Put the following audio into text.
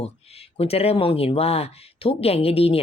คุณจะเริ่มมองเห็นว่าทุกอย่างดีๆเนี่ย